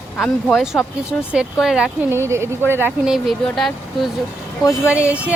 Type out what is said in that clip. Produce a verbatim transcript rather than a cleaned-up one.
আমি ভয়েস সব কিছু সেট করে রাখিনি, রেডি করে রাখিনি এই ভিডিওটা। তো কোচবিহারে এসে।